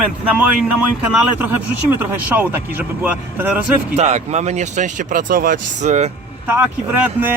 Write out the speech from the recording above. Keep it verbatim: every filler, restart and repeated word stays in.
Na moim, na moim kanale trochę wrzucimy trochę show taki, żeby była trochę rozrywki. Tak, mamy nieszczęście pracować z Taki wredny.